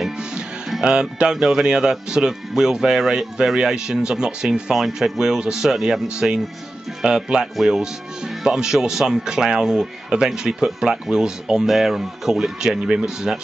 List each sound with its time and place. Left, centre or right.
0.7 s speech: centre
4.7 s speech: centre
6.1 s speech: centre